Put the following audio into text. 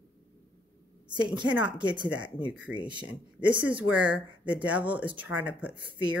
Satan cannot get to that new creation. This is where the devil is trying to put fear.